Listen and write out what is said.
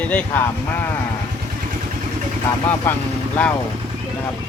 ได้ข้ามมา ฝั่งลาวนะครับ